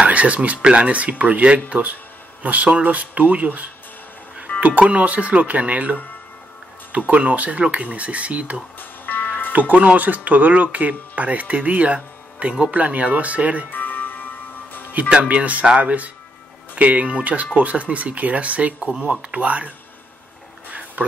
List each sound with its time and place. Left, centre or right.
0.0 s speech: right
8.7 s music: left
9.5 s speech: right
13.7 s music: left
15.0 s speech: centre
20.6 s a sound: right